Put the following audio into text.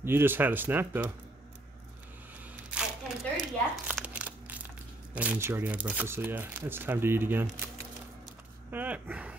You just had a snack though. At 10:30, yeah. And she already had breakfast, so yeah, it's time to eat again. All right.